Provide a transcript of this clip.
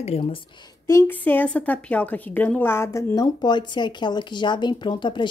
Gramas. Tem que ser essa tapioca aqui granulada, não pode ser aquela que já vem pronta pra